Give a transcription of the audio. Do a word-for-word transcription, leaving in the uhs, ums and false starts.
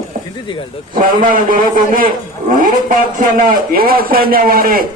సన్మానం జరుగుతుంది. విరూపాక్ష యువ సైన్య వారి.